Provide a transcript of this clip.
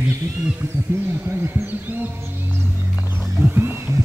Lo que es la explicación al cargo técnico. Pues sí.